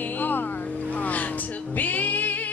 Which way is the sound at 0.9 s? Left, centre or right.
Left.